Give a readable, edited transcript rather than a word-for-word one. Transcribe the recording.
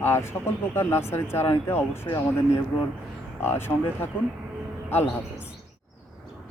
আর সকল প্রকার নার্সারি চারা নিতে অবশ্যই আমাদের নিয়োগর সঙ্গে থাকুন। আল্লাহ হাফেজ।